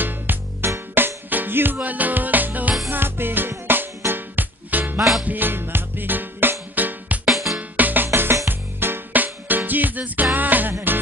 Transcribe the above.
You alone knows my pain, my pain, my pain. Jesus Christ.